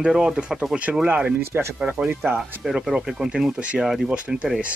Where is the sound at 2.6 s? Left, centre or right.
Centre.